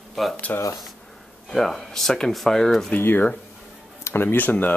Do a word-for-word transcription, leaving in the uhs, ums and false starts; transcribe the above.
But uh, yeah, second fire of the year, and I'm using the